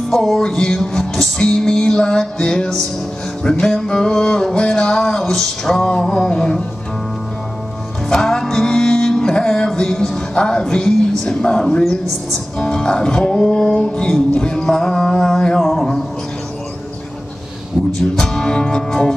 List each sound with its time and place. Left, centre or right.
0.1 s music: centre
8.1 s music: centre
17.8 s music: centre